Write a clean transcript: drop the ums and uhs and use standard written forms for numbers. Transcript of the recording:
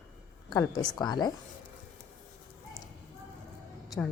కలిపేసుకోవాలి. చూడండి.